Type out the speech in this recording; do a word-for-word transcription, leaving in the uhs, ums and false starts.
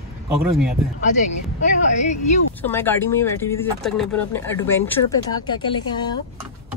Cockroach नहीं आते। आ जाएंगे। अरे हाय, यू. सो मैं गाड़ी में ही बैठी हुई थी जब तक निपुण अपने एडवेंचर पे था। क्या क्या लेके आए आप?